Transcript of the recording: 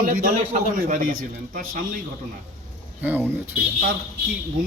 বিধায়ক ওখানে দাঁড়িয়েছিলেন, তার সামনেই ঘটনা। হ্যাঁ, উনিও ছিলেন। তার কি?